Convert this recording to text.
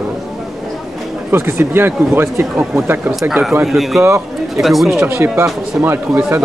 Je pense que c'est bien que vous restiez en contact comme ça directement avec le corps et que vous ne cherchiez pas forcément à trouver ça.